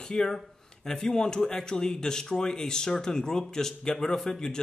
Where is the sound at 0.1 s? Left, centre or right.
Centre.